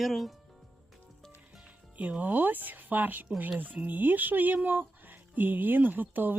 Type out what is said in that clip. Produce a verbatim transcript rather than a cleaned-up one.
І ось фарш уже змішуємо, і він готовий.